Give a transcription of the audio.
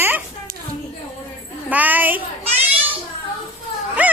பாய்.